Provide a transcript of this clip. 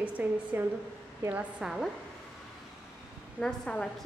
Eu estou iniciando pela sala. Na sala aqui,